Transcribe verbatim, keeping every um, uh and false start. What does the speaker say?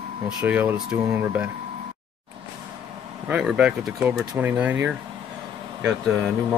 We'll show you what it's doing when we're back. Alright, we're back with the Cobra twenty-nine here. Got the new